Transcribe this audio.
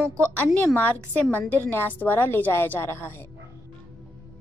को अन्य मार्ग से मंदिर न्यास द्वारा ले जाया जा रहा है।